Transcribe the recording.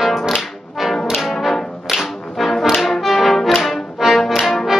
(no speech)